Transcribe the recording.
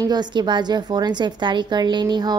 उसके बाद जो है फ़ौरन से इफ्तारी कर लेनी है।